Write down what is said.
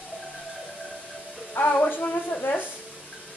Oh, which one is it? This?